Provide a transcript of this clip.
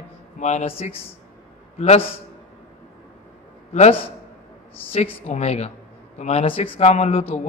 Minus 6 plus plus 6 omega, तो -6 common लो तो।